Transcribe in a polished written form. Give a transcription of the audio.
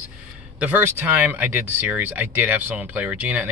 The first time I did the series, I did have someone play Regina, and